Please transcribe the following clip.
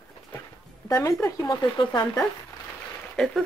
También trajimos estos santas. Estos